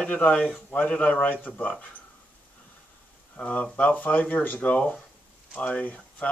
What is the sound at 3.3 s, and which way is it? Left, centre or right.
Speech, left.